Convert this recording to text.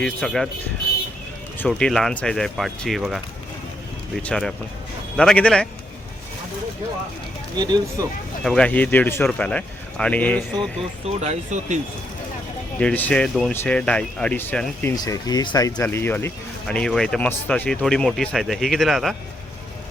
ही सगळ्यात छोटी लहान साईज आहे पाटची. ही बघा, विचारूया आपण. दादा, कितीला आहे? ये 150. हे बघा, ही 150 रुपयाला आहे आणि 150, 200, 250, 300. 150, 200, 250 आणि 300 ही साईज झाली ही वाली. आणि ही बघा, इथे मस्त अशी थोडी मोठी साईज आहे. ही कितीला आहे आता?